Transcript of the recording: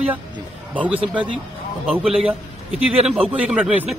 बहू के सिम पे दी और बहू को ले गया। इतनी देर में बहू को 1 मिनट में इसने।